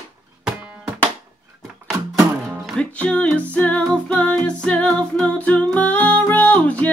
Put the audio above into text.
Picture yourself by yourself, no tomorrows.